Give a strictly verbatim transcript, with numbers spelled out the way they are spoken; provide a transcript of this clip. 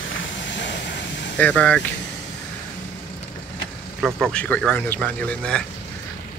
Airbag, glove box, you've got your owner's manual in there.